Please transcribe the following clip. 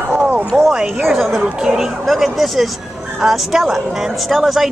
Oh boy, here's a little cutie. Look at this is Stella, and Stella's